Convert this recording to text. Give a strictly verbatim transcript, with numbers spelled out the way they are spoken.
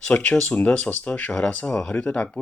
स्वच्छ, सुंदर, स्वस्त शहरासह हरित नागपूर.